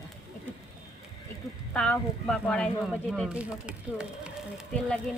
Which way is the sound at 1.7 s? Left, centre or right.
Centre.